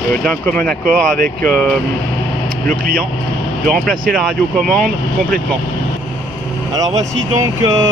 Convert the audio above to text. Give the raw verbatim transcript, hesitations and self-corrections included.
D'un commun accord avec euh, le client, de remplacer la radiocommande complètement. Alors voici donc euh,